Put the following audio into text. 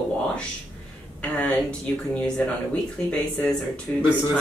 Wash, and you can use it on a weekly basis or 2, 3 times.